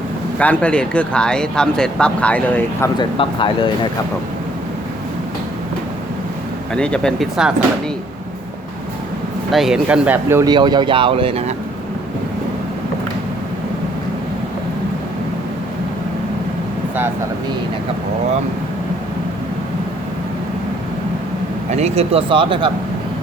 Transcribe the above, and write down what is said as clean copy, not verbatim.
การผลิตคือขายทำเสร็จปั๊บขายเลยทำเสร็จปั๊บขายเลยนะครับผม อันนี้จะเป็นพิซซ่าซาลามี่ ได้เห็นกันแบบเรียวๆ ยาวๆเลยนะฮะ พิซซ่าซาลามี่นะครับผม อันนี้คือตัวซอสนะครับ